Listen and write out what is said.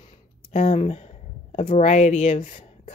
A variety of